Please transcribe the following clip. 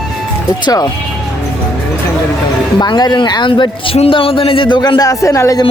বুঝছো? বাঙালি এখন সুন্দর মতন এই যে দোকানটা আছে, নাহলে যে।